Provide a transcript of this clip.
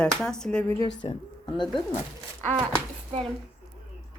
İstersen silebilirsin. Anladın mı? Aa, isterim.